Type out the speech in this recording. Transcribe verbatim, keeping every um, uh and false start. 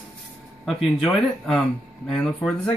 Hope you enjoyed it, um, and look forward to the second.